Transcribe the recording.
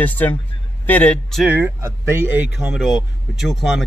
System fitted to a BE Commodore with dual climate.